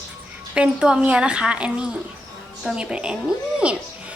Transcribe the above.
เป็นตัวเมียนะคะแอนนี่ ตัวเมียเป็นแอนนี่